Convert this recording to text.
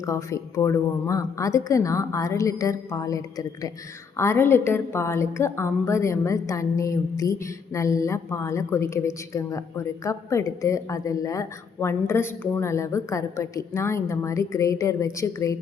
Coffee போடுவோமா? அதுக்கு நான் 1/2 லிட்டர் பால் எடுத்துருக்கிறேன். 1/2 லிட்டர் பாலுக்கு 50 ml தண்ணி ஊற்றி நல்லா பாலை கொதிக்க வச்சுக்கோங்க. ஒரு கப் எடுத்து அதில் 1.5 ஸ்பூன் அளவு கருப்பட்டி, நான் இந்த மாதிரி கிரேட்டர் வச்சு கிரேட்.